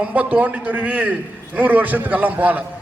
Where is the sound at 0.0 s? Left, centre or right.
Right.